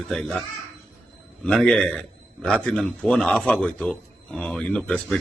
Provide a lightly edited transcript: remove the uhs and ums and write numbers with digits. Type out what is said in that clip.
ಇಲ್ಲ. ನನಗೆ ರಾತ್ರಿ ನನ್ನ ಫೋನ್ ಆಫ್ ಆಗೋಯ್ತು. ಇನ್ನೂ ಪ್ರೆಸ್ ಮೀಟ್.